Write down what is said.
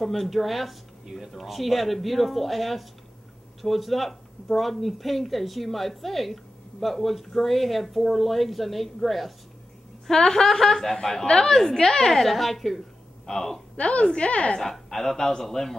From Madras. You hit the wrong button. She had a beautiful ass. 'Twas not broad and pink as you might think, but was gray, had four legs, and ate grass. Is that by That was good. That's a haiku. Oh. That was good. I thought that was a limerick.